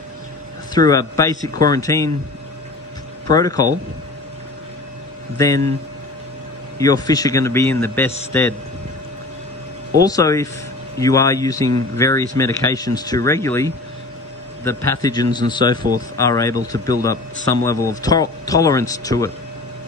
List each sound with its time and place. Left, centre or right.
0.7 s a man's voice: centre
3.3 s a man's voice: centre
6.8 s a man's voice: centre
9.9 s a man's voice: centre